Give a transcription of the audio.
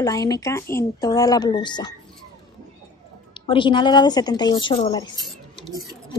La MK en toda la blusa. Original era de $78.